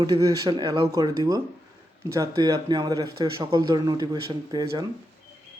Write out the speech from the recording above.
Notification allow করে দিব, যাতে আপনি আমাদের অ্যাপস থেকে সকল ধরনের নোটিফিকেশান পেয়ে যান।